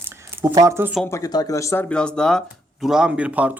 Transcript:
Bu partın son paketi arkadaşlar. Biraz daha durağan bir part.